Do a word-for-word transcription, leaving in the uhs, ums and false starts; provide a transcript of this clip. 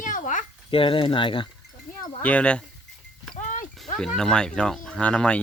แก้ได้นายกะ แก้เลย ขึ้นหน้ำไม้พี่น้องหาหน้ำไม้.